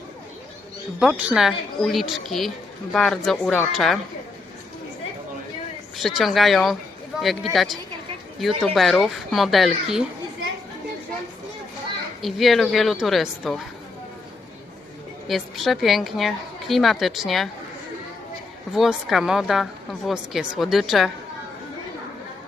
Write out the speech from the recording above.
Boczne uliczki, bardzo urocze, przyciągają, jak widać, youtuberów, modelki i wielu, wielu turystów. Jest przepięknie, klimatycznie. Włoska moda, włoskie słodycze.